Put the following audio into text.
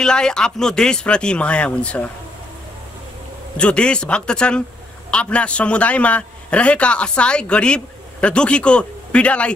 आफ्नो देशप्रति माया हुन्छ। जो देशभक्त छन्, आफ्ना समुदायमा रहेका असहाय गरिब र दुखीको पीडालाई।